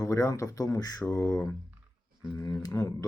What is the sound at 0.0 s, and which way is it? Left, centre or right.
Speech, left.